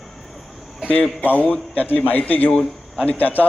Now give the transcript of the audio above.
ते पाहून, त्यातली माहिती घेऊन आणि त्याचा.